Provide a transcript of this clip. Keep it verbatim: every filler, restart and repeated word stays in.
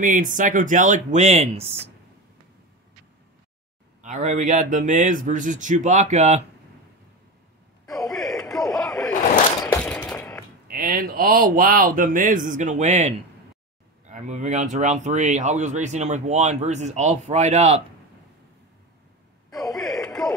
Means Psychodelic wins. Alright, we got The Miz versus Chewbacca. Go big, go Hot Wheels. And, oh wow, The Miz is gonna win. Alright, moving on to round three. Hot Wheels Racing number one versus All Fried Up. Go big, go.